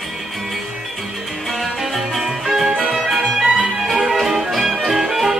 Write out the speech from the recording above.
(no speech)